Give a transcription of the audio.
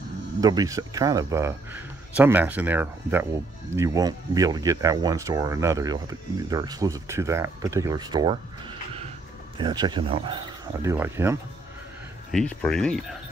There'll be kind of some masks in there that you won't be able to get at one store or another. You'll have to, they're exclusive to that particular store. Yeah, check him out. I do like him. He's pretty neat.